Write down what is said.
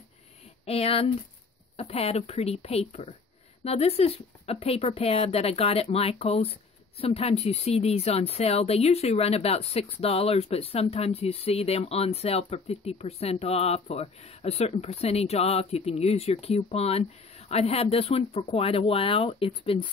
And a pad of pretty paper. Now this is a paper pad that I got at Michael's. Sometimes you see these on sale. They usually run about $6, but sometimes you see them on sale for 50% off or a certain percentage off. You can use your coupon. I've had this one for quite a while. It's been